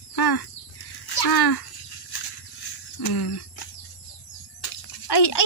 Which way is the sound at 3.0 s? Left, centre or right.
Left.